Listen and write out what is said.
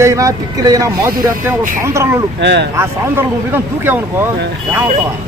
అయినా పిక్కిలైనా మాధురి అంటే ఒక సముద్రంలో, ఆ సముద్రంలో నువ్వు మీద దూకావనుకో ఏమవుతావా?